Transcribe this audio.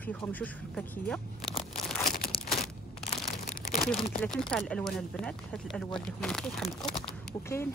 فيهم جوج في ال paquet، وفيهم ثلاثة نتاع الألوان البنات. هاد الألوان اللي هما كيحمقوا، وكاين.